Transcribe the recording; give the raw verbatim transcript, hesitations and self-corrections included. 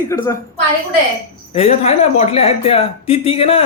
तिकडचं. पाणी कुठे आहे? ह्याच्यात आहे ना, बॉटल्या आहेत त्या. ती ती घे ना.